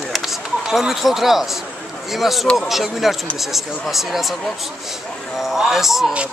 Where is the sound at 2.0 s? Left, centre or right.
Centre.